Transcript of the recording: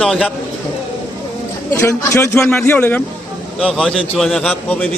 นอนครับ เชิญชวนมาเที่ยวเลยครับ ก็ขอเชิญชวนนะครับพ่อแม่พี่